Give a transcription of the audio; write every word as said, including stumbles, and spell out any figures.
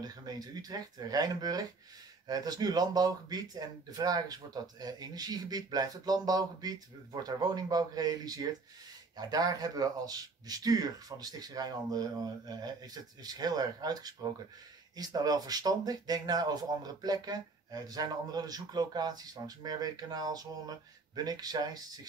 De gemeente Utrecht, Rijnenburg. Uh, dat is nu landbouwgebied en de vraag is, wordt dat uh, energiegebied, blijft het landbouwgebied, wordt daar woningbouw gerealiseerd? Ja, daar hebben we als bestuur van de Stichting Rijnlanden, uh, heeft het is heel erg uitgesproken. Is het nou wel verstandig? Denk na over andere plekken. Uh, er zijn andere zoeklocaties langs de Merwede-kanaalzone, Bunnik, Zeist,